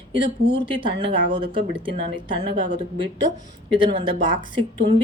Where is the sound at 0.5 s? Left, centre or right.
Right.